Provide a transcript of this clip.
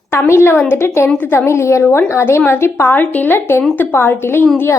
தமிழில் வந்துட்டு 10th Tamil இயல் 1, அதே மாதிரி பாலிட்டியில் 10th பாலிட்டியில் இந்திய.